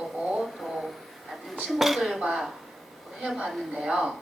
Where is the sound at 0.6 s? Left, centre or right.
Centre.